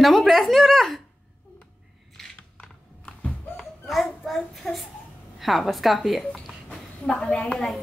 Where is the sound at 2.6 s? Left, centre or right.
Centre.